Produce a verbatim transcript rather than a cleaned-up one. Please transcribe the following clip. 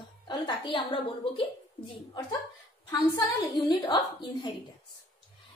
তাহলে তাকেই আমরা বলবো কি জিন, অর্থাৎ functional unit of inheritance.